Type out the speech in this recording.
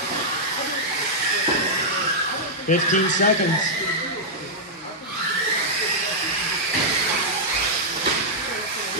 15 seconds.